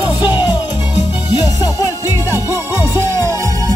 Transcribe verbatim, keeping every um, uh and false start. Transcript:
Gozo. Y esa vueltita con gozo.